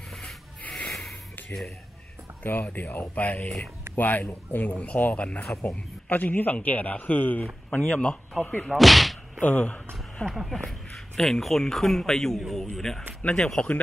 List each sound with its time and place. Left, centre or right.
0.2 s rub: centre
2.6 s speech: left
8.7 s speech: centre
9.4 s speech: left
10.2 s speech: centre